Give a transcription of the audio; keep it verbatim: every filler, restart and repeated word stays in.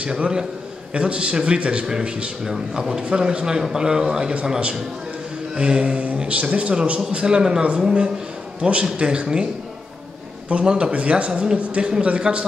Εστιατόρια εδώ της ευρύτερης περιοχής πλέον, από τη Φέρτα μέχρι τον Παλαιό Άγιο Αθανάσιο. Ε, σε δεύτερο στόχο θέλαμε να δούμε πώς η τέχνη, πώς μάλλον τα παιδιά θα δουν τη τέχνη με τα δικά τους.